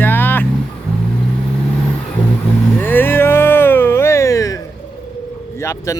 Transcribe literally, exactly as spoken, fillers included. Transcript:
Ya. Iyo, wey. Yap.